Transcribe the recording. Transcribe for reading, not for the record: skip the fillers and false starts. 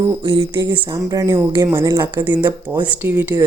ಈ ರೀತಿಯಾಗಿ ಸಾಂಬ್ರಾಣಿ ಹೊಗೆ ಮನೇಲಿ ಹಾಕೋದ್ರಿಂದ ಪಾಸಿಟಿವಿಟಿ.